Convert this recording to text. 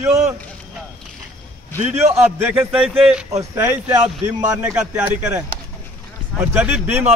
Video आप देखें सही से और सही से आप बीम मारने का तैयारी करें। और जब भी बीम।